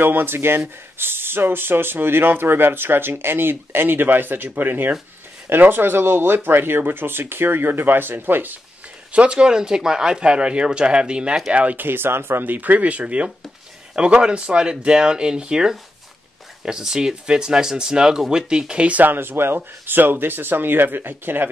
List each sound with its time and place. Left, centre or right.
0.0 s speech: right
9.1 s speech: right
11.5 s speech: right
11.8 s speech: right
12.5 s speech: right
19.0 s speech: right